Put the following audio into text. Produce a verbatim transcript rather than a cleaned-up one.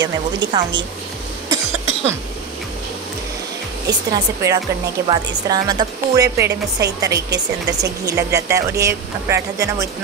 में वो भी दिखाऊंगी। इस तरह से पेड़ा करने के बाद इस तरह मतलब पूरे पेड़े में सही तरीके से अंदर से घी लग जाता है। और ये पराठा जो है ना वो इतना।